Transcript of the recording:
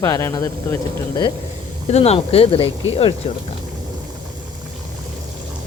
പാലാണത് എടുത്ത് വെച്ചിട്ടുണ്ട്. ഇത് നമുക്ക് ഇതിലേക്ക് ഒഴിച്ചു കൊടുക്കാം.